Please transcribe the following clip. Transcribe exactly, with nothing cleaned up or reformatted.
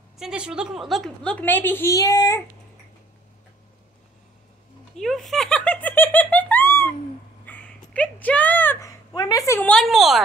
Sindish, look, look, look, maybe here. You found it. Good job. We're missing one more.